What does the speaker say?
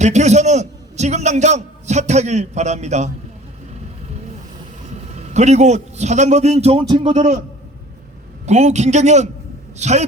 대표이사는 지금 당장 사퇴하길 바랍니다. 그리고 사단법인 좋은 친구들은 고 김경현 사회.